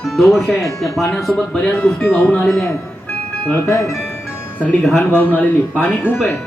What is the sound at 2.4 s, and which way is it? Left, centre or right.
Speech, centre.